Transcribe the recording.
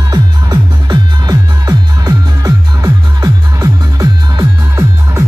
(no speech)